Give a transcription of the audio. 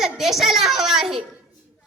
देशाला हवा आहे.